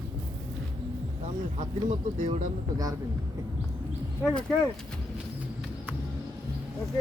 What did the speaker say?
আপনার হাতির মতো দেহটা আপনি তো গাড়বেন। কে?